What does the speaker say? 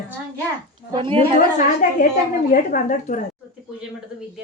ನೀವು सांध्याक हेट्याक निम हेट बांधट तुरा. ಪೂಜೆ ಮಾಡೋದು ವಿದ್ಯೆ.